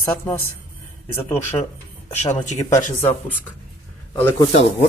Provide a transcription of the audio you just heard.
У нас, із-за того, що ще тільки перший запуск. Але котел.